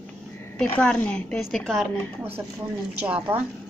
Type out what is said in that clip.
Pe carne, peste carne, o să punem ceapa.